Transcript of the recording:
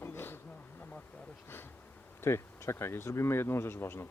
Ty, czekaj, zrobimy jedną rzecz ważną.